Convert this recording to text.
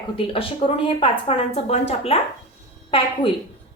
होतील. असे करून हे 5 पानांचा बंच आपला पॅक होईल.